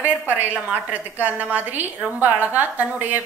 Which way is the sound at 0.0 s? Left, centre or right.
Right.